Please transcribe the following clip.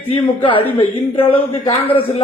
திமுக அடிமை. இன்றளவுக்கு காங்கிரஸ்.